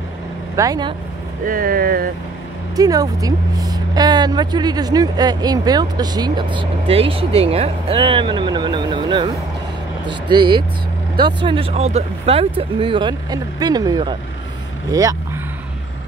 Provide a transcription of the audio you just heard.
Bijna tien over tien. En wat jullie dus nu in beeld zien, dat is deze dingen. Dat is dit. Dat zijn dus al de buitenmuren en de binnenmuren. Ja.